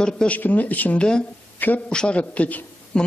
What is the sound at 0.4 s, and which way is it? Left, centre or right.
Speech, left.